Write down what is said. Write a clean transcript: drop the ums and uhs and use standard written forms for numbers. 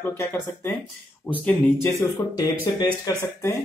लोग क्या कर सकते हैं, उसके नीचे से उसको टेप से पेस्ट कर सकते हैं।